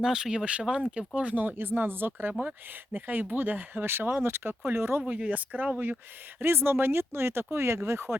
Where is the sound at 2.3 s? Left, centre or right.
Right.